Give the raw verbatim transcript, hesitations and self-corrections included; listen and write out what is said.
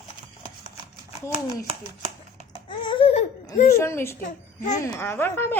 খুব মিষ্টি, ভীষণ মিষ্টি। হুম, আবার খাবে।